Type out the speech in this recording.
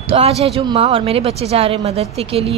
तो आज है जुम्मा और मेरे बच्चे जा रहे हैं मदरसे के लिए।